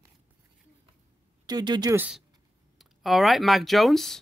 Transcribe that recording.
Juice. All right, Mac Jones.